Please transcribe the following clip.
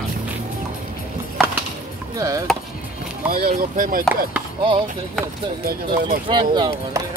Yeah. Now I gotta go pay my debts. Oh, okay, good. Thank you very much. You drank that one.